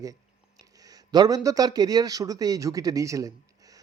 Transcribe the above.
ধর্মেন্দ্র তার কেরিয়ারের শুরুতে এই ঝুঁকিটা নিয়েছিলেন।